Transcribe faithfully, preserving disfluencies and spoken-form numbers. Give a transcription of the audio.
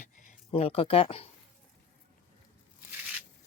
നിങ്ങൾക്കൊക്കെ.